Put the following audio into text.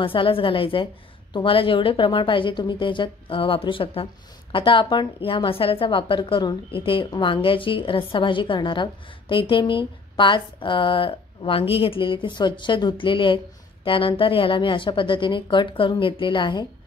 मसालाच घालायचा आहे. तुम्हाला जेवढे प्रमाण पाहिजे तुम्ही त्याच्यात वापरू शकता. आता आपण या मसाल्याचा वापर करून इथे वांग्याची रस्सा भाजी करणार आहोत. तर इथे मी 5 वांगी घेतलेली, ती स्वच्छ धुतलेली आहेत. त्यानंतर याला मी अशा पद्धतीने कट करून घेतलेलं आहे.